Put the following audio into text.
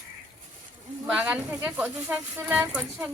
বাগান থেকে কচু শাক তুলে আর কচু শাক।